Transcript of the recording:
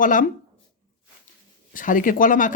Column, সারিকে column.